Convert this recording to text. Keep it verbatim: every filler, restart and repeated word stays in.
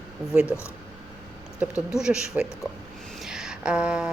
видох. Тобто дуже швидко.